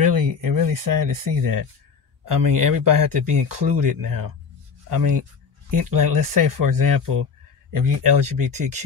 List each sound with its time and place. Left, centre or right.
0.0 s speech: right